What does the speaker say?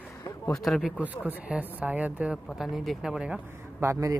उस तरफ भी कुछ कुछ है शायद, पता नहीं, देखना पड़ेगा बाद में।